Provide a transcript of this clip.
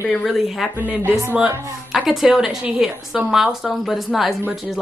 Been really happening this month. I could tell that she hit some milestones, but it's not as much as